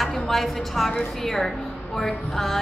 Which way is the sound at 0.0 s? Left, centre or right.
Centre.